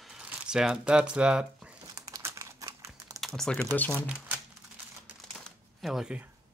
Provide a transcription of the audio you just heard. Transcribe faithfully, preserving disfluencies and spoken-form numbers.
So yeah, that's that. Let's look at this one. Hey, Lucky.